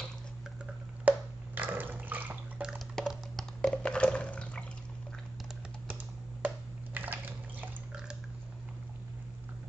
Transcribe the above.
(no speech)